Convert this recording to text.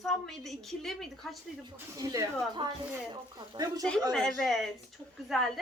Tam mıydı? İkili miydi? Kaçlıydı bu? İkili. İkili. O kadar. Ve bu çok Değil mi? ağır. Evet. Çok güzeldi.